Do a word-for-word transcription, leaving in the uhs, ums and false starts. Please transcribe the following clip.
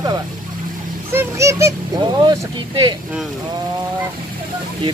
Pak? Sekitik. Oh, sekitik. Hmm. Oh.